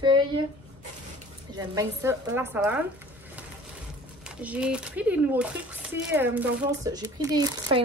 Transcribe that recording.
Feuilles. J'aime bien ça, la salade. J'ai pris des nouveaux trucs aussi. Donc, j'ai pris des pains.